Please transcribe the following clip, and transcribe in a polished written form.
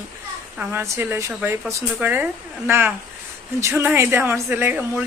আমার ছেলে সবাই পছন্দ করে না, জুনাইদে আমার ছেলে মুরগি।